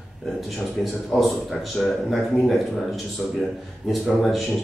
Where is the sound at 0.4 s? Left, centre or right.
Centre.